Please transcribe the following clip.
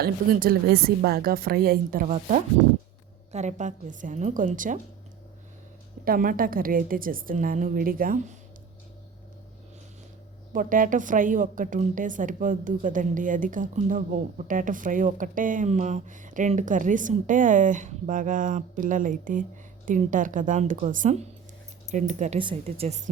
తాలింపు గింజలు వేసి బాగా ఫ్రై అయిన తర్వాత కరివేపాకు వేసాను. కొంచెం టమాటా కర్రీ అయితే చేస్తున్నాను విడిగా. పొటాటో ఫ్రై ఒక్కటి ఉంటే సరిపోద్దు కదండి, అది కాకుండా పొటాటో ఫ్రై ఒక్కటే మా రెండు కర్రీస్ ఉంటే బాగా పిల్లలైతే తింటారు కదా, అందుకోసం రెండు కర్రీస్ అయితే చేస్తున్నాను.